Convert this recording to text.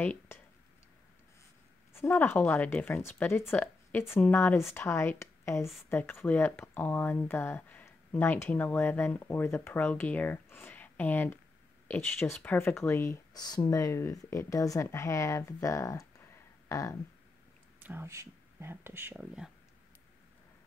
It's not a whole lot of difference, but it's not as tight as the clip on the 1911 or the Progear, and it's just perfectly smooth. It doesn't have the, I'll have to show you.